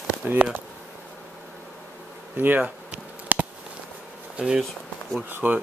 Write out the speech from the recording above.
And yeah. And yeah. And here's looks like.